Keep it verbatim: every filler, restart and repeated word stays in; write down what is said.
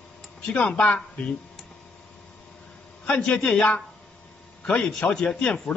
P 杠八零。焊接电压可以调节电伏。